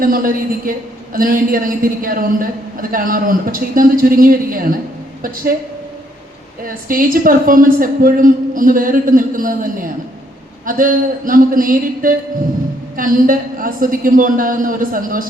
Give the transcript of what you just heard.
എന്നുള്ള രീതിക്ക് അതിനുവേണ്ടി ഇറങ്ങിത്തിരിക്കാറുണ്ട്, അത് കാണാറുമുണ്ട്. പക്ഷേ ഇതത് ചുരുങ്ങി വരികയാണ്. പക്ഷേ സ്റ്റേജ് പെർഫോമൻസ് എപ്പോഴും ഒന്ന് വേറിട്ട് നിൽക്കുന്നത് തന്നെയാണ്. അത് നമുക്ക് നേരിട്ട് കണ്ട് ആസ്വദിക്കുമ്പോൾ ഉണ്ടാകുന്ന ഒരു സന്തോഷം.